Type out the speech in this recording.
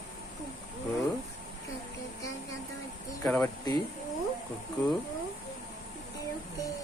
കു കടവട്ടി കുക്കു.